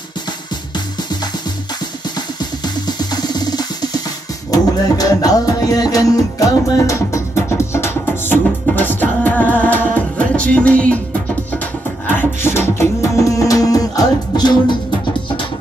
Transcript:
உலக நாயகன் Kamal, super star Rajini, action king Arjun.